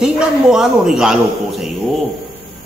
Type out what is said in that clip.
Tingnan mo ano regalo ko sa iyo.